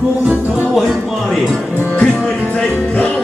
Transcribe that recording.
Cauai mare, cât mărițai.